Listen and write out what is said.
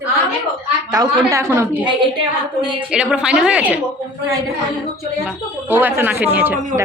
তাও কোনটা এখন অবধি? এটা পুরো ফাইনাল হয়ে গেছে? বাহ, ও একটা নাকে নিয়েছে।